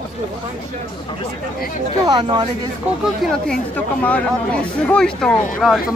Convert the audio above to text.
今日はあれです。航空機の展示とかもあるので、すごい人が集ま